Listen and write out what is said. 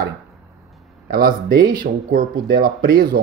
Elas deixam o corpo dela preso a